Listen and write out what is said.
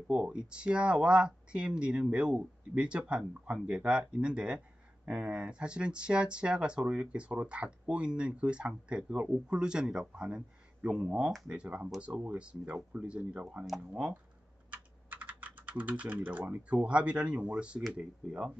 이 치아와 TMD는 매우 밀접한 관계가 있는데 사실은 치아가 서로 이렇게 서로 닿고 있는 그 상태, 그걸 occlusion이라고 하는 용어, 네, 제가 한번 써보겠습니다. Occlusion이라고 하는 용어, occlusion이라고 하는 교합이라는 용어를 쓰게 되어 있고요.